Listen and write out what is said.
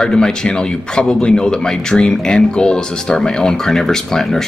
To my channel, you probably know that my dream and goal is to start my own carnivorous plant nursery.